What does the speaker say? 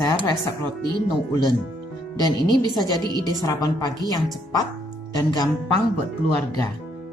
Resep roti no ulen. Dan ini bisa jadi ide sarapan pagi yang cepat dan gampang buat keluarga.